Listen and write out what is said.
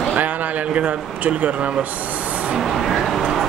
अयान आलियान के साथ चिल करना है बस।